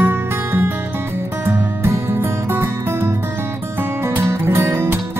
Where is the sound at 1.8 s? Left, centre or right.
Right.